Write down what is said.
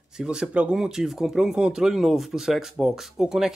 Se você por algum motivo comprou um controle novo para o seu Xbox ou conectou